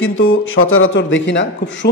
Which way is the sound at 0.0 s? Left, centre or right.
Left.